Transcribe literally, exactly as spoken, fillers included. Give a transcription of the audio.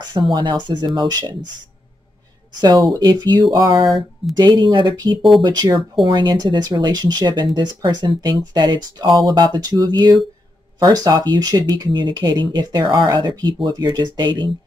Someone else's emotions. So if you are dating other people, but you're pouring into this relationship and this person thinks that it's all about the two of you, first off, you should be communicating if there are other people if you're just dating.